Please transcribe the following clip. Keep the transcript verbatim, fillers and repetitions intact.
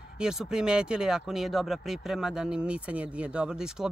Jer su primetili ako nije dobra priprema da im nicanje nije dobro, da.